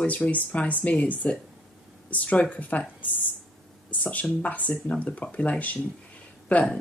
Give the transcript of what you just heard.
Always really surprised me is that stroke affects such a massive number of the population, but